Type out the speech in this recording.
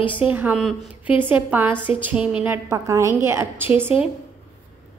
इसे हम फिर से 5 से 6 मिनट पकाएंगे अच्छे से।